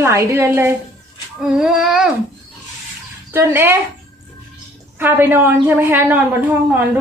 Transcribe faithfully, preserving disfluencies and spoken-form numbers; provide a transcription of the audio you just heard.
หลายเดือนเลย อืม จนเอ๊ะ พาไปนอนใช่ไหมฮะ นอนบนห้องนอน